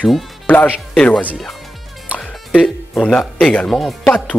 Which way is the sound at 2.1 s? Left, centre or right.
Right.